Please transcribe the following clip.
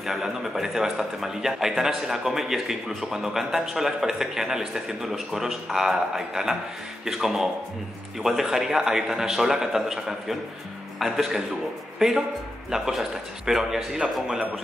Hablando, me parece bastante malilla. Aitana se la come y es que incluso cuando cantan solas parece que Ana le esté haciendo los coros a Aitana y es como, igual dejaría a Aitana sola cantando esa canción antes que el dúo, pero la cosa está hecha. Pero aún así la pongo en la posición